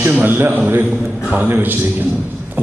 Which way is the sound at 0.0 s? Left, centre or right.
Right.